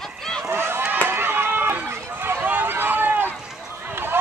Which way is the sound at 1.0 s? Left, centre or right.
Right.